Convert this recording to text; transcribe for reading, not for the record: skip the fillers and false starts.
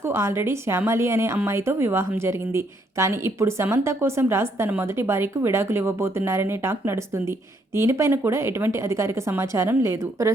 Already Shyamali అనే అమ్మాయితో వివాహం జరిగింది. కానీ ఇప్పుడు సమంత కోసం రాజ్ తన మొదటి భార్యకు విడాకులు ఇవ్వబోతున్నారనే టాక్ నడుస్తుంది. దీనిపైన కూడా ఎటువంటి అధికారిక సమాచారం లేదు.